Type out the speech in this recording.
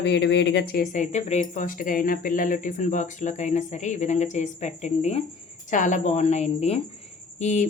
వేడివేడిగా చేసి అయితే బ్రేక్ఫాస్ట్గా అయినా పిల్లలు టిఫిన్ బాక్స్లోకైనా సరే ఈ విధంగా చేసి పెట్టండి, చాలా బాగున్నాయండి. ఈ